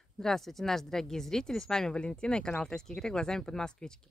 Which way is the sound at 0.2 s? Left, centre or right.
Centre.